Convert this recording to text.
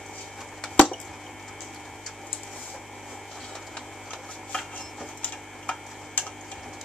(no speech)